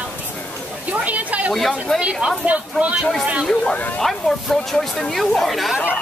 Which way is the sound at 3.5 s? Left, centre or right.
Centre.